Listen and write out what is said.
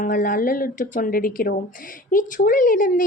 நாங்கள் அல்லலுற்று கொண்டிருக்கிறோம். இச்சூழலிலிருந்து.